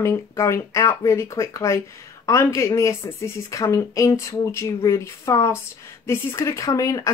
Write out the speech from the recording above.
going out really quickly. I'm getting the essence this is coming in towards you really fast. This is going to come in as